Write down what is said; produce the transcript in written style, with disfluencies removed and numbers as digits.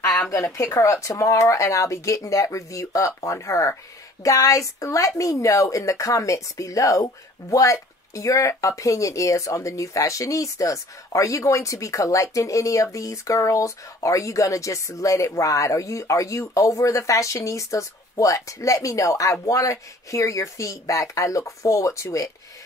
I'm going to pick her up tomorrow and I'll be getting that review up on her. Guys, let me know in the comments below what your opinion is on the new Fashionistas. Are you going to be collecting any of these girls? Or are you going to just let it ride? Are you over the Fashionistas? What? Let me know. I want to hear your feedback. I look forward to it.